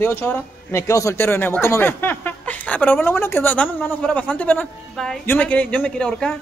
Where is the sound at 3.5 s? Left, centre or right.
Centre.